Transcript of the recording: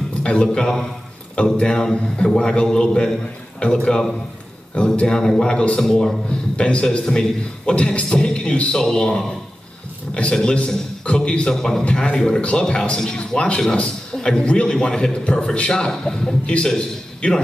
I look up, I look down, I waggle a little bit, I look up, I look down, I waggle some more. Ben says to me, "What the heck's taking you so long?" I said, "Listen, Cookie's up on the patio at a clubhouse and she's watching us. I really want to hit the perfect shot." He says, "You don't